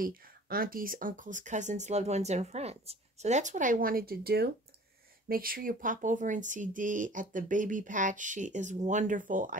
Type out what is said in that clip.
Aunties, uncles, cousins, loved ones, and friends. So that's what I wanted to do. Make sure you pop over and see Dee at the Baby Patch. She is wonderful.